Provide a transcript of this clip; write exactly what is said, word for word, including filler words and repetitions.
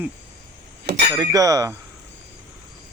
సరిగ్గా.